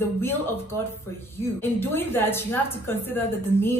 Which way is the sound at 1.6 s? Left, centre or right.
Centre.